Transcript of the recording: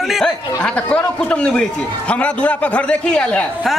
अहाँ तऽ करो कुटुम नहीं बुझै छी, हमरा दूरा पर घर देखी आयल है।